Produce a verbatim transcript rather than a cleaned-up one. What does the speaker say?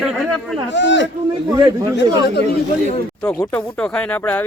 તો ઘૂંટો બૂટો ખાઈને આપણે આવી.